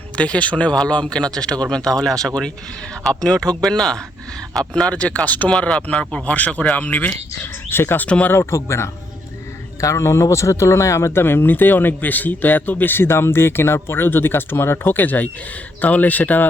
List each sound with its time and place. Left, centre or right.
0.2 s speech: left; by 4.9 s centre
4.9 s speech: left
7.7 s speech: left
8.0 s speech: left
8.3 s speech: left